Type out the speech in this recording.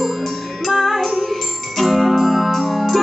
Might.